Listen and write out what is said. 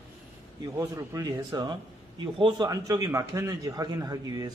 이 호스를 분리해서 이 호스 안쪽이 막혔는지 확인하기 위해서.